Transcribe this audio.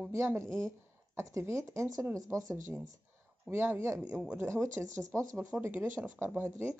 وبيعمل إيه؟ Activate insulin responsive genes which is responsible for regulation of carbohydrate.